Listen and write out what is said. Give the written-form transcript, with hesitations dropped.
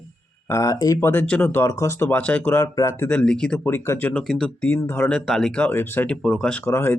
এই পদের জন্য দরখাস্ত বাছাই করার প্রার্থীদের লিখিত পরীক্ষার জন্য কিন্তু তিন ধরনের তালিকা ওয়েবসাইটে প্রকাশ করা হয়েছে।